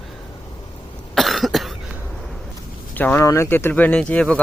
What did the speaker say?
চাওয়ানা অনেক তেঁতুল পেড়ে নিয়েছি, এবার।